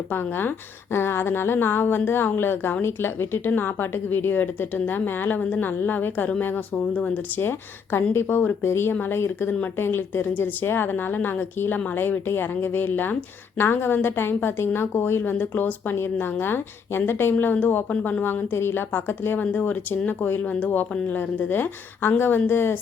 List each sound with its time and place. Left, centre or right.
0.1 s a woman's voice: left
6.9 s speech: left
7.4 s a woman's voice: left
17.3 s a woman's voice: left
19.5 s a woman's voice: left